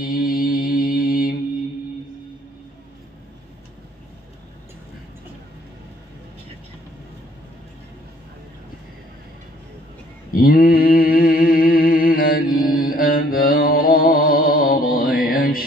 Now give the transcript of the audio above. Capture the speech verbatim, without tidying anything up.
إن الأبرار.